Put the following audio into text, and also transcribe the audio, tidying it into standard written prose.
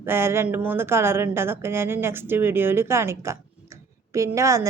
വേറെ 2-3 കളറുണ്ട്, അതൊക്കെ ഞാൻ നെക്സ്റ്റ് വീഡിയോയിൽ കാണിക്കാം. പിന്നെ വന്നിട്ട്.